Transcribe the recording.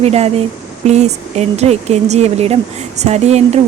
விடாதே ப்ளீஸ் என்று கெஞ்சியவளிடம் சரியென்று.